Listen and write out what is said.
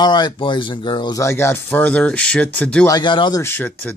All right, boys and girls, I got further shit to do. I got other shit to